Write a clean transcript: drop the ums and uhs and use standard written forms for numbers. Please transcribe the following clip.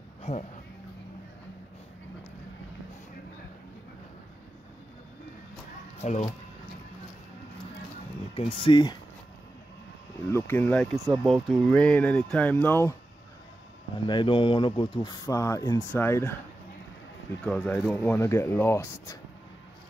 Huh. Hello. You can see looking like it's about to rain anytime now, and I don't want to go too far inside because I don't want to get lost.